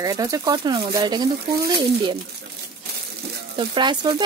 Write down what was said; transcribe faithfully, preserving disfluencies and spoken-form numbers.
এটা হচ্ছে কটনের মধ্যে, আর এটা কিন্তু ফুললি ইন্ডিয়ান। তো প্রাইস পড়বে।